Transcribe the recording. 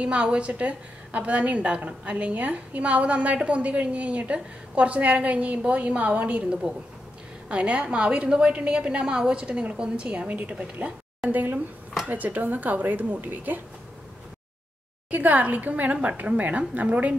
ഈ മാവ് വെച്ചിട്ട് അപ്പോൾ തന്നെ ഉണ്ടാക്കണം. അല്ലെങ്കിൽ ഈ മാവ് നന്നായിട്ട് പൊന്തി കഴിഞ്ഞ് കഴിഞ്ഞിട്ട് കുറച്ച് നേരം കഴിഞ്ഞ് കഴിയുമ്പോൾ ഈ മാവ് കൊണ്ട് ഇരുന്ന് പോകും. അങ്ങനെ മാവ് ഇരുന്ന് പോയിട്ടുണ്ടെങ്കിൽ പിന്നെ ആ മാവ് വെച്ചിട്ട് നിങ്ങൾക്കൊന്നും ചെയ്യാൻ വേണ്ടിയിട്ട് പറ്റില്ല. എന്തെങ്കിലും വെച്ചിട്ട് ഒന്ന് കവർ ചെയ്ത് മൂടി വയ്ക്കുക. എനിക്ക് ഗാർലിക്കും വേണം, ബട്ടറും വേണം. നമ്മളിവിടെ.